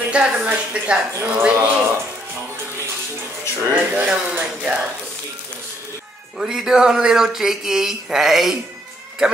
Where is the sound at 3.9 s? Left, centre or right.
Right.